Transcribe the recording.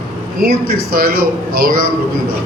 పూర్తి స్థాయిలో అవగాహన పొంది ఉండాలి.